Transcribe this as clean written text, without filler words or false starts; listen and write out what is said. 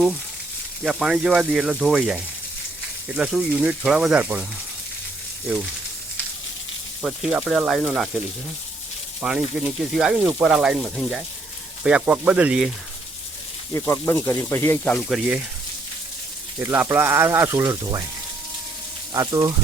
ત્યાં પાણી જવા દઈએ એટલે ધોવાઈ જાય, એટલે શું યુનિટ થોડા વધારે પડે એવું. પછી આપણે આ લાઈનો નાખેલી છે, પાણી જે નીચેથી આવીને ઉપર આ લાઈનમાં થઈ જાય. પછી આ કોક બદલીએ, એ કોક બંધ કરીને પછી એ ચાલુ કરીએ, એટલે આપણા આ સોલર ધોવાય. આ તો.